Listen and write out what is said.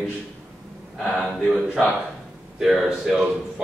And they would track their sales.